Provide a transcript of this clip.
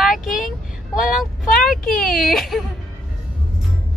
Parking? Walang parking!